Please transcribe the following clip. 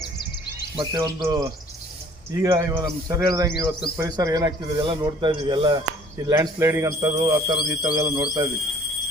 ಮತ್ತು ಒಂದು ಈಗ ಇವಾಗ ನಮ್ಮ ಸರ್ ಹೇಳ್ದಂಗೆ ಇವತ್ತು ಪರಿಸರ ಏನಾಗ್ತಿದೆ ಎಲ್ಲ ನೋಡ್ತಾ ಇದ್ದೀವಿ. ಎಲ್ಲ ಈ ಲ್ಯಾಂಡ್ ಸ್ಲೈಡಿಂಗ್ ಅಂಥದ್ದು, ಆ ಥರದ್ದು ಈ ಥರದ್ದೆಲ್ಲ ನೋಡ್ತಾ ಇದ್ದೀವಿ.